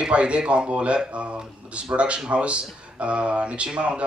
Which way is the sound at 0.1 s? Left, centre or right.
Right.